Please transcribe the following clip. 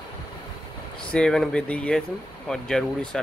Seven विधि है इसमें और ज़रूरी।